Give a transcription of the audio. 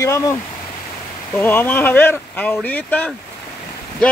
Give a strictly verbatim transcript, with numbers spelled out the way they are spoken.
Vamos, como vamos a ver, ahorita.